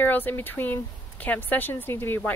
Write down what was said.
Barrels in between camp sessions need to be wiped.